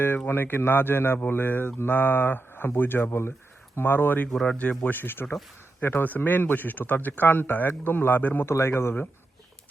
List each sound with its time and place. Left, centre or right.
0.3 s speech: left
4.3 s speech: centre
4.5 s speech: left
4.8 s speech: left
8.4 s speech: left